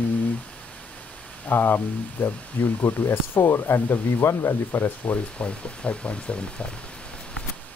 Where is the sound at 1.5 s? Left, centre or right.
Left.